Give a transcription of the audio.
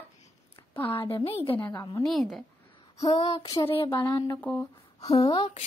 පාඩම ඉගෙන ගමු නේද? හ අක්ෂරය බලන්නකෝ. හ.